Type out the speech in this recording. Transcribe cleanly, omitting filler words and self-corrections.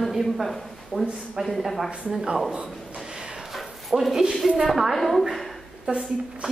Eben bei uns, bei den Erwachsenen auch. Und ich bin der Meinung, dass die